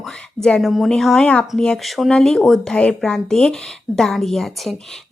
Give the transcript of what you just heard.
যেন মনে হয় আপনি এক সোনালি অধ্যায়ের প্রান্তে দাঁড়িয়ে আছেন।